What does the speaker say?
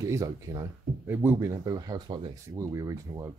It is oak, you know. It will be in a house like this. It will be original oak.